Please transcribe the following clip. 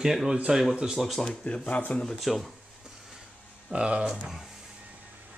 Can't really tell you what this looks like, the bathroom number 2.